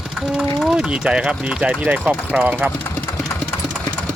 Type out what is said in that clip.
โอ้ยดีใจครับดีใจที่ได้ครอบครองครับ